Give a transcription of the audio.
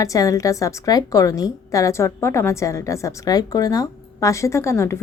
চ্যানেলটা সাবস্ক্রাইব করনি তারা চটপট আমার চ্যানেলটা সাবস্ক্রাইব করে নাও, পাশে থাকা।